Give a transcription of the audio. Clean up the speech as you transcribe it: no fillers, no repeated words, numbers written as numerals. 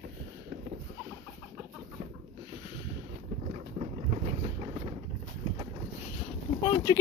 Why don't you